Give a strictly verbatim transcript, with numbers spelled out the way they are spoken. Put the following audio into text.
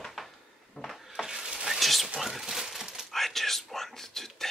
I just wanted, I just wanted to.